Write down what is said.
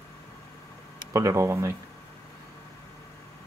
Полированный.